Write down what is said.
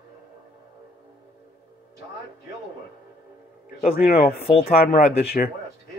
Doesn't even have a full-time ride this year.